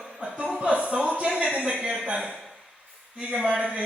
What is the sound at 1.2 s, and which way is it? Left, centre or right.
Speech, right.